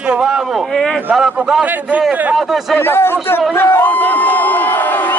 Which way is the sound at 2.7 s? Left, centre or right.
Left.